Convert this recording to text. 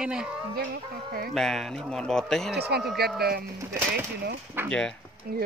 ណា អញ្ចឹង Okay. បាទនេះមាន់បរទេសណា Just want to get the egg. Yeah.